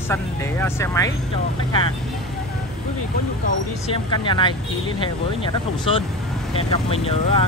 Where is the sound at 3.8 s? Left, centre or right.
Centre.